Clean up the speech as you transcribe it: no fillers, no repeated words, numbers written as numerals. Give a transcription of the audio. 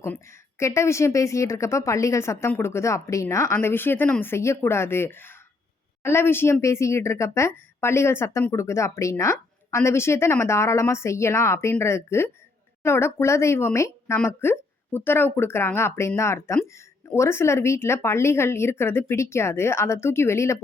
கெட்ட விஷயம் பேசிக்கிட்டு இருக்கப்ப பல்லிகள் சத்தம் கொடுக்குது அப்படின்னா அந்த விஷயத்தை நம்ம செய்யக்கூடாது. நல்ல விஷயம் பேசிக்கிட்டு இருக்கப்ப பல்லிகள் சத்தம் கொடுக்குது அப்படின்னா அந்த விஷயத்தை நம்ம தாராளமாக செய்யலாம் அப்படின்றதுக்கு நம்மளோட குலதெய்வமே நமக்கு உத்தரவு கொடுக்குறாங்க அப்படின்னு தான் அர்த்தம். ஒரு சிலர் வீட்டில் பல்லிகள் இருக்கிறது பிடிக்காது, அதை தூக்கி வெளியில்.